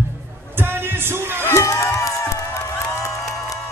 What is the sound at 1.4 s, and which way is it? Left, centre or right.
Crowd, left.